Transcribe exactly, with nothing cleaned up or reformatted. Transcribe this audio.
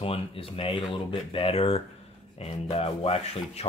One is made a little bit better, and uh, we'll actually charge.